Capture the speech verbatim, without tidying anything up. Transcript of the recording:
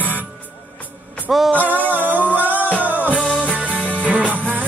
Oh, oh, oh.